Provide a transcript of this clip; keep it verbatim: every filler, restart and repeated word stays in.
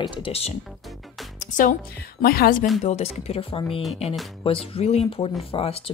Edition. So my husband built this computer for me, and it was really important for us to